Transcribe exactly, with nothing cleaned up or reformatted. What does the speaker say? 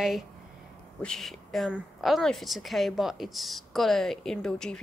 Which, um, I don't know if it's okay, but it's got a inbuilt G P.